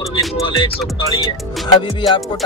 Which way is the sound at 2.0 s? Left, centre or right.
Centre.